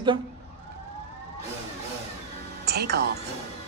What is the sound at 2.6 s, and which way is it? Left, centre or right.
Music, right.